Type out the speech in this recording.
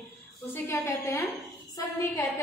उसे क्या कहते हैं? संधि कहते हैं।